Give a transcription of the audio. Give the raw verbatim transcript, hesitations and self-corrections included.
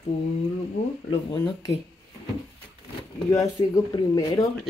Polvo. Lo bueno que yo sigo primero.